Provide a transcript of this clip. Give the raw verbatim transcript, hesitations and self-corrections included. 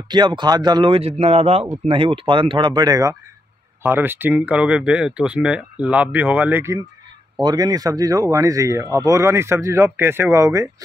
कि आप खाद डालोगे जितना ज़्यादा उतना ही उत्पादन थोड़ा बढ़ेगा, हार्वेस्टिंग करोगे तो उसमें लाभ भी होगा। लेकिन ऑर्गेनिक सब्जी जो उगानी चाहिए। आप ऑर्गेनिक सब्जी जो आप कैसे उगाओगे?